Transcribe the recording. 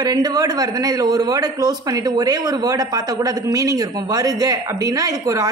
ரெண்டு வேர்டு வருதுன்னா இதில் ஒரு வேர்டை க்ளோஸ் பண்ணிட்டு ஒரே ஒரு வேர்டை பார்த்தா கூட அதுக்கு மீனிங் இருக்கும். வருக அப்படின்னா இதுக்கு ஒரு